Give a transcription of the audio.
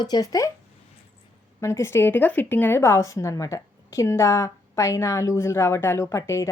వచ్చేస్తే మనకి స్ట్రేట్గా ఫిట్టింగ్ అనేది బాగా వస్తుంది అనమాట. కింద పైన లూజులు రావటాలు, పట్టేయటాలు.